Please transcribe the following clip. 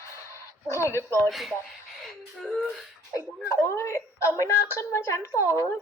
โอ้เรียบร้อยพี่บัส ไอ้บ้าเอ้ยเราไม่น่าขึ้นมาชั้นสองเลย